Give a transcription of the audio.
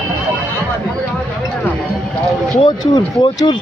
প্রচুর প্রচুর।